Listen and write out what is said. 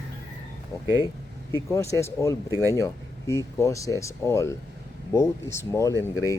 Okay? He causes all, tingnan nyo, He causes all, both small and great,